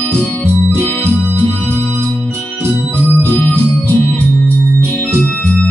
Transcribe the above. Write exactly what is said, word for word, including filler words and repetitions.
(no speech)